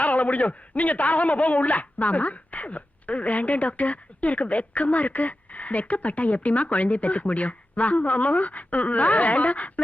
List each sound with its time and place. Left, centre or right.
0.0 s a man's voice: left